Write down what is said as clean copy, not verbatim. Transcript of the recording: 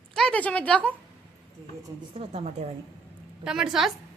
काय त्याच्यामध्ये दाखव. ते याच्यात दिसतं का टमाट्यावानी. Tomato sauce.